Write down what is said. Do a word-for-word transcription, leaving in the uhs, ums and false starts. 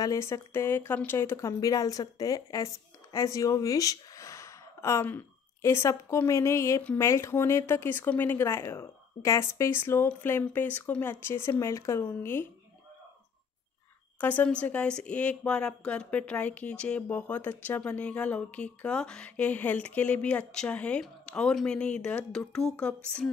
ले सकते हैं, कम चाहिए तो कम भी डाल सकते हैं, as as your wish. ये सबको मैंने ये मेल्ट होने तक इसको मैंने गैस पे स्लो फ्लेम पे इसको मैं अच्छे से मेल्ट करूँगी। कसम से गाइस एक बार आप घर पे ट्राई कीजिए, बहुत अच्छा बनेगा लौकी का, ये हेल्थ के लिए भी अच्छा है। और मैंने इधर दो टू कप्स।